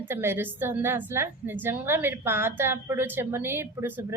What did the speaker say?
ఎంత మెరుస్తుందో అసలు. నిజంగా మీరు పాత అప్పుడు చెంబుని ఇప్పుడు శుభ్రం.